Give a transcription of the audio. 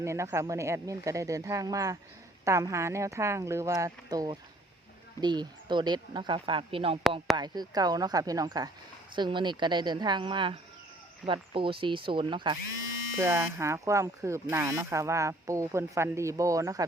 เนี่ยนะคะเมื่อในแอดมินก็ได้เดินทางมาตามหาแนวทางหรือว่าโต ดีโตเด็ดเนาะคะฝากพี่น้องปองป่ายคือเก่าเนาะค่ะพี่น้องค่ะ ซึ่งมื่อนี้ก็ได้เดินทางมา วัดปู40เนาะค่ะเพื่อหาความคืบหน้าเนาะค่ะว่าปูเพิ่นฟันดีโบเนาะค่ะ